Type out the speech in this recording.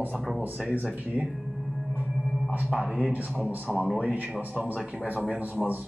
Mostrar para vocês aqui as paredes como são à noite. Nós estamos aqui mais ou menos umas